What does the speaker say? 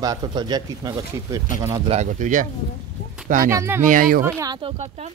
Kabátot, a jackit, meg a cipőt, meg a nadrágot, ugye? Lányom, Nekem nem milyen jó, hogy anyától kaptam.